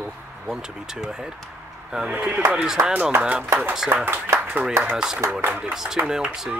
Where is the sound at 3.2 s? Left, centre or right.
Right.